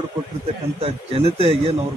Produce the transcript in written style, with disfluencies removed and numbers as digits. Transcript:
ಕೊಟ್ಟಿರ್ತಕ್ಕಂಥ ಜನತೆ ಏನು ಅವ್ರ.